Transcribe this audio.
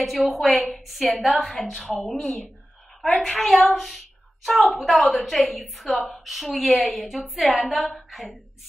就会显得很稠密，而太阳照不到的这一侧，树叶也就自然的很。